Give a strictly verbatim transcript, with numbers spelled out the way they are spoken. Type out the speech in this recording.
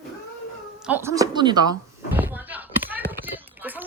어, 삼십 분이다.